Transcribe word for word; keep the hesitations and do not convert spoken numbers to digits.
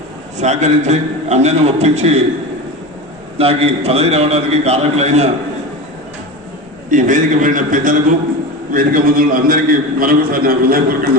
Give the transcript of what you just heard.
సహకరించి అందరినీ ఒప్పించి నాకు ఈ పదవి రావడానికి కారకులైన ఈ వేదిక పైన పెద్దలకు, వేదిక ముందు అందరికీ మరొకసారి నా హృదయపూర్వక.